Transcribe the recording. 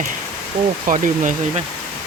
โอ้ ขอดื่มหน่อยสิไหม